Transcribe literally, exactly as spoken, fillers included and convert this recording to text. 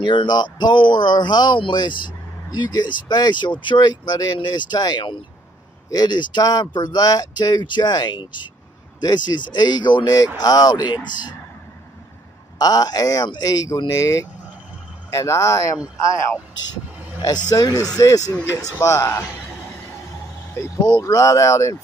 You're not poor or homeless, you get special treatment in this town. It is time for that to change. This is Eagle Nick Audits. I am Eagle Nick, and I am out. As soon as this one gets by. He pulled right out in